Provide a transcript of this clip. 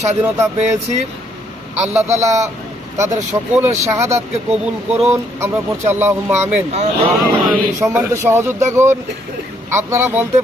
স্বাধীনতা পেয়েছি। আল্লাহ তাআলা তাদের সকলের শাহাদাতকে কবুল করুন। আমরা পড়ছি আল্লাহুম্মা আমিন। সম্মানিত সহযোদ্ধাগণ, আপনারা বলতে